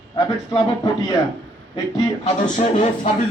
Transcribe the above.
Apex club of Patiya একটি আদর্শ ও service.